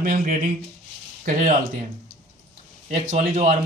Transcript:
में हम ग्रेडिंग कैसे डालते हैं, एक्स वाली जो आर्म।